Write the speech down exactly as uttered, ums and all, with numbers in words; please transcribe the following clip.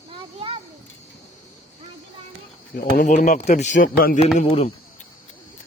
Ya onu vurmakta bir şey yok. Ben diğerini vururum.